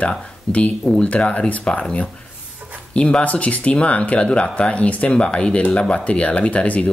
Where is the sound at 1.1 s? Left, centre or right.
Left.